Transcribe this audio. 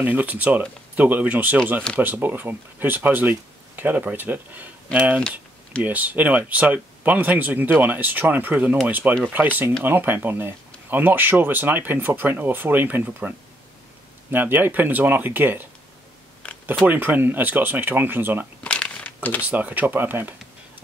Only looked inside it. Still got the original seals on it from the place I bought it from, who supposedly calibrated it. And yes, anyway, so one of the things we can do on it is to try and improve the noise by replacing an opamp on there. I'm not sure if it's an 8-pin footprint or a 14-pin footprint. Now the 8-pin is the one I could get. The 14-pin has got some extra functions on it because it's like a chopper opamp.